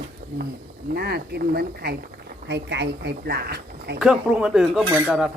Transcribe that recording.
นี่น่ากินเหมือนไข่ไก่ไข่ปลาไข่ เครื่องปรุงอื่นๆก็เหมือนกับเรา